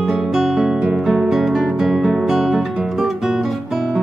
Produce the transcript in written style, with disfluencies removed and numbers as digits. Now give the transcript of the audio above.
(no speech)